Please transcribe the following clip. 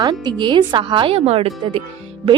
ಕಾಂತಿಗೆ ಸಹಾಯ ಮಾಡುತ್ತದೆ.